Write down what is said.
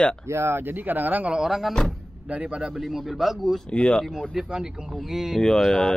Ya, jadi kadang-kadang kalau orang kan daripada beli mobil bagus, dimodif kan, dikembungin. Iya.